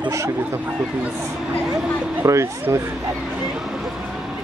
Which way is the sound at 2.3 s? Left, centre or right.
Right.